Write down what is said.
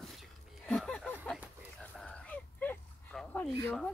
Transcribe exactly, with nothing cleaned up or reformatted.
จึงมีความดับแห่งเวทนา เพราะ พอดีอยู่